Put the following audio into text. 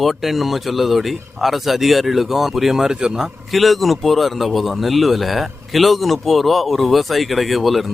கோட்டைன்னு நம்ம சொல்லதோடி அரசு அதிகாரிகளுக்கும் புரிய மாதிரி சொன்னா கிலோவுக்கு 30 ரூபா இருந்தா போதும். நெல் விலை கிலோவுக்கு 30 ரூபா ஒரு விவசாயி கிடைக்க போல இருந்தா.